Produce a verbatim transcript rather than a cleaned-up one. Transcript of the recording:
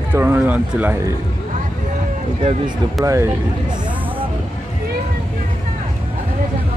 Terowongan Cilahi. Look at this the place.